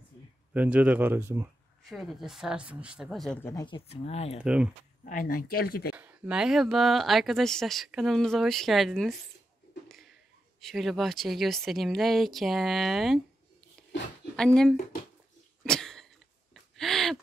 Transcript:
Bence de kara üzümü. Şöylece sarsın işte güzel gene gitsin. Hayır. Değil mi? Aynen gel gidelim. Merhaba arkadaşlar, kanalımıza hoş geldiniz. Şöyle bahçeyi göstereyim derken annem.